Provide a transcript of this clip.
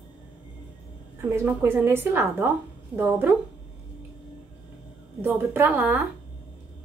A mesma coisa nesse lado, ó. Dobro. Dobro pra lá.